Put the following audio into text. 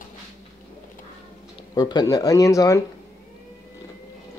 We're putting the onions on.